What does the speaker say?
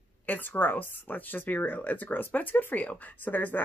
It's gross. Let's just be real. It's gross, but it's good for you. So there's that.